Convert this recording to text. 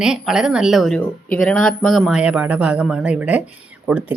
വളരെ നല്ല ഒരു വിവരണാത്മകമായ പാഠഭാഗമാണ് ഇവിടെ കൊടുത്തിരിക്കുന്നത്.